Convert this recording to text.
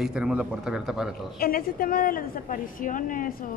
Ahí tenemos la puerta abierta para todos. En ese tema de las desapariciones o